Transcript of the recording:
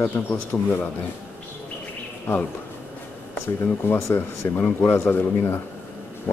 În costum de ăla de alb. Să uite, nu cumva să se mănânc cu raza de lumină.